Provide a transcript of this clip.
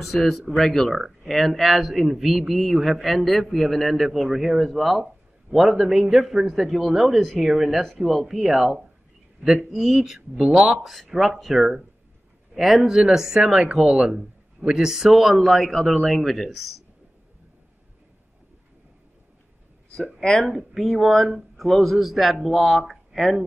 Versus regular. And as in VB you have endif, we have an endif over here as well. One of the main difference that you will notice here in SQLPL, that each block structure ends in a semicolon, which is so unlike other languages. So end P1 closes that block, end